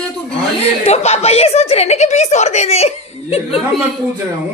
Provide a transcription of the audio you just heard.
तो पापा ये सोच रहे ना कि 20 और दे दे। ये ना मैं पूछ रहा हूँ।